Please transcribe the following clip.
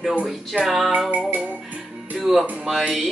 Đổi trao được mấy.